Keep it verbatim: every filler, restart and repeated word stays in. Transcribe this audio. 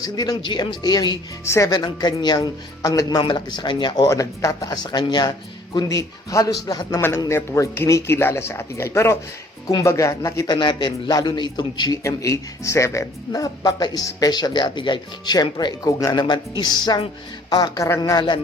Hindi lang G M A seven ang kanyang ang nagmamalaki sa kanya o nagtataas sa kanya, kundi halos lahat naman ng network kinikilala sa Ate Guy. Pero kumbaga, nakita natin, lalo na itong G M A seven, napaka-special ni Ate Guy. Siyempre, ikaw nga naman, isang, ah, karangalan.